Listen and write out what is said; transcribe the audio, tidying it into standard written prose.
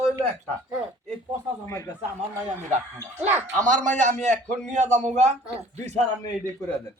হইলো একটা, এই পচা জামাইয়ের কাছে আমার মাই আমি রাখবো না। না। আমার মাই আমি এখন নিয়ে যাবো গা, বিচার আপনি এইটাই করে দেন।